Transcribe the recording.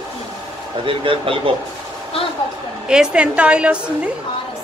15 కేజీలు పల్లిపప్పు వేస్తే ఎంత ఆయిల్ వస్తుంది?